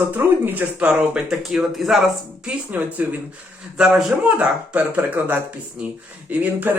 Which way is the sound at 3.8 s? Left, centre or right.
Centre.